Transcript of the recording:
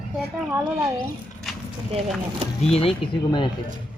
খেতে ভালো লাগে, দেবে না। दिए नहीं किसी को मैंने।